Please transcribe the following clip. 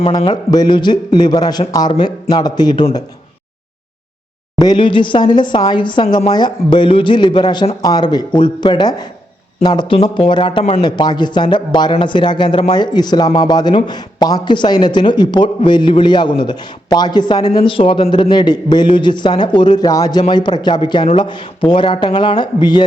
ആക്രമണങ്ങൾ Baloch liberation army നടത്തിയിട്ടുണ്ട്. ബലൂചിസ്ഥാനിലെ സായുധ സംഘമായ ബലൂച് ലിബറേഷൻ ആർമി ഉൾപ്പെടെ നടത്തുന്ന പോരാട്ടമാണ് പാകിസ്ഥാന്റെ ഭരണസിരാ കേന്ദ്രമായ ഇസ്ലാമാബാദിനും പാക് സൈന്യത്തിനും ഇപ്പോൾ വെല്ലുവിളിയാകുന്നത്. പാകിസ്ഥാനിൽ നിന്ന് സ്വാതന്ത്ര്യം നേടി ബലൂചിസ്ഥാനെ ഒരു രാജ്യമായി പ്രഖ്യാപിക്കാനുള്ള പോരാട്ടങ്ങളാണ്.